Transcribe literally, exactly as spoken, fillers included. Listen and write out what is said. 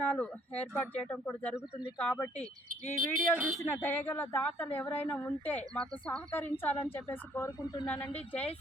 ఏర్పాటు చేయడం కూడా జరుగుతుంది. కాబట్టి ఈ వీడియో చూసిన దయగల దాతలు ఎవరైనా ఉంటే మాకు సహకరించాలని చెప్పేసి కోరుకుంటున్నానండి. జై.